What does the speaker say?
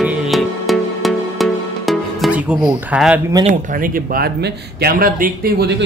तो चीकू को उठाया अभी मैंने, उठाने के बाद में कैमरा देखते ही वो देखो।